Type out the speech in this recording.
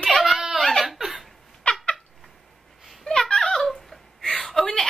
Me alone. No. Oh, and the